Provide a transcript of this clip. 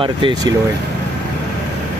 Parte de Siloé.